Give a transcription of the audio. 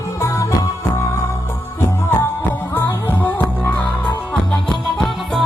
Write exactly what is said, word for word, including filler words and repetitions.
ตาแม่พ่อ ที่พ่อกุ้งหอยปูปลาผักกะแยงกะแทงกะ